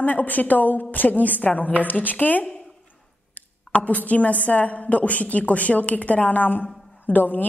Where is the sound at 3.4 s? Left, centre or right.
Left.